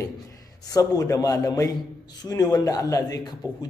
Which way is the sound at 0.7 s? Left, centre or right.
Left.